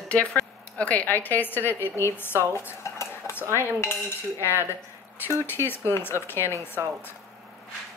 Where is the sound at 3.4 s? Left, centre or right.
Right.